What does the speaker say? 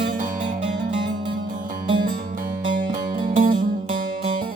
(no speech)